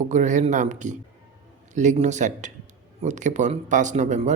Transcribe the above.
উপগ্রহের নাম কি? লিগনোস্যাট। উৎক্ষেপণ 5 নভেম্বর।